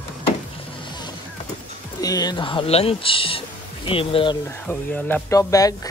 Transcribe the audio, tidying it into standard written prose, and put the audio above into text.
ये रहा लंच, ये मेरा हो गया लैपटॉप बैग।